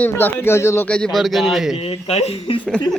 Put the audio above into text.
जागेगावच्या लोकांची बरगणी हे. काही.